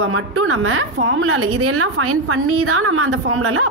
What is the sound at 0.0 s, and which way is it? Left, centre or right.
A woman's voice, right.